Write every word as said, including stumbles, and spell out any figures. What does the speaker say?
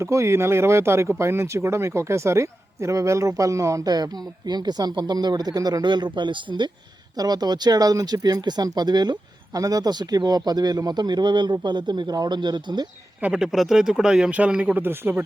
ఈ నెల ఇరవై తారీఖు పై నుంచి కూడా మీకు ఒకేసారి ఇరవై వేల రూపాయలను, అంటే పిఎం కిసాన్ పంతొమ్మిదో విడత కింద రెండు వేల రూపాయలు ఇస్తుంది. తర్వాత వచ్చే ఏడాది నుంచి పిఎం కిసాన్ పదివేలు, అన్నదాత సుఖీభవ పదివేలు, మొత్తం ఇరవై వేల రూపాయలు అయితే మీకు రావడం జరుగుతుంది. కాబట్టి ప్రతి రైతు కూడా ఈ అంశాలన్నీ కూడా దృష్టిలో పెట్టుకుని.